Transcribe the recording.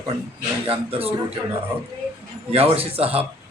आपण यानंतर सुरू ठेवणार आहोत. यावर्षीचा हा.